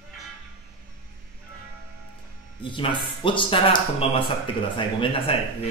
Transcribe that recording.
いきます。落ちたらこのまま去ってください。ごめんなさい。